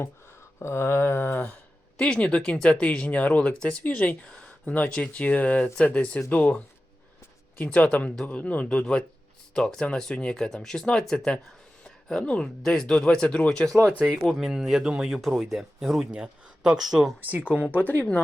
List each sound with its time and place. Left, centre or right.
0.6 s a sound: left
2.0 s speech: centre
7.6 s speech: centre
11.8 s a sound: centre
12.6 s speech: centre
17.5 s speech: centre
17.7 s speech: left